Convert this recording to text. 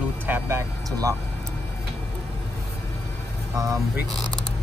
Blue tab back to lock.